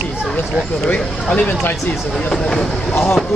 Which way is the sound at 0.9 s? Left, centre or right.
Left.